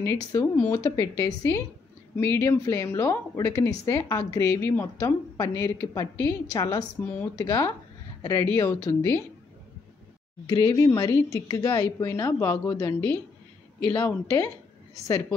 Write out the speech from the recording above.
Minutes మూత పెట్టేసి medium ఫ్లేమ్లో ఉడకనిస్తే ఆ గ్రేవీ మొత్తం పన్నీర్కి పట్టి చాలా స్మూత్గా రెడీ అవుతుంది. గ్రేవీ మరీ థిక్గా అయిపోయినా బాగోదండి, ఇలా ఉంటే సరిపోతుంది.